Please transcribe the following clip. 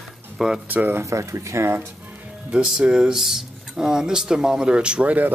But in fact we can't. This is, on this thermometer, it's right at